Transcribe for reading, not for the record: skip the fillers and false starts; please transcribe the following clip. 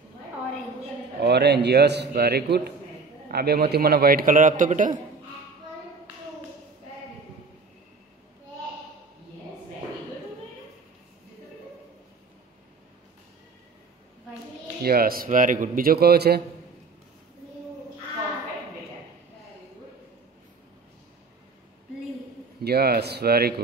Orange. Orange, yes, very good. આ બેમાંથી મને વ્હાઇટ કલર આપતો બેટા. Yes, very good. બીજો કયો છે? Yes, very good.